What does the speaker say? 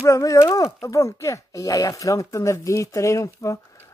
Bli med jeg òg, og banke. Jeg er Plankton, jeg biter deg i rumpa.